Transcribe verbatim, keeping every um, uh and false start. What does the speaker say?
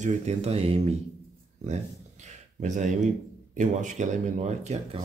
e oitenta M, né? Mas a M, eu acho que ela é menor que a K.